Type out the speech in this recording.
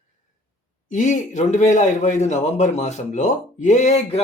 ఈ 2025 నవంబర్ మాసంలో ఏ ఏ